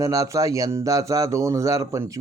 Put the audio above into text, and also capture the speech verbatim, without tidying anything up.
यंदाचा दोन हजार पंचवीस.